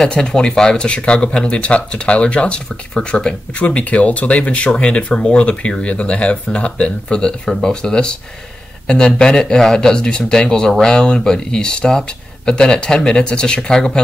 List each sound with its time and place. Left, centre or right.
0.0 s speech: centre